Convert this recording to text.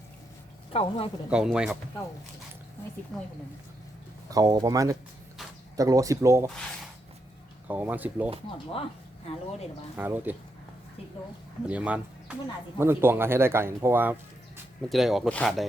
เก้าหน่วยพุ่น เก้าหน่วยครับ เก้าหน่วย10หน่วยพุ่น เขาประมาณจักโล10โลปะเขาประมาณ10โล หอดบ่5 โลได้หรอบ่ 5โลติ 10 โล ปริมาณ บ่น่าสิ มันต้องตวงกันให้ได้กันเพราะว่ามันจะได้ออกรสชาติได้